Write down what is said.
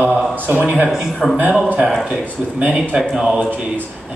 So when you have incremental tactics with many technologies and